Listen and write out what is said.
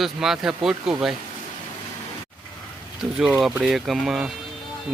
માથે પોટકું ભાઈ. તો જો આપણે એક આમાં.